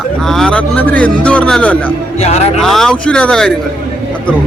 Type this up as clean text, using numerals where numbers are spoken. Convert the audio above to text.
ആറാട്ടിനെതിരെ എന്ത് പറഞ്ഞാലും അല്ല, ആവശ്യമില്ലാത്ത കാര്യങ്ങൾ അത്രേ ഉള്ളൂ.